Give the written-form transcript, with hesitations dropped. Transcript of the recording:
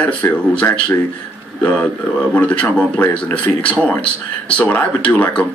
Satterfield, who was actually one of the trombone players in the Phoenix Horns. So what I would do, like on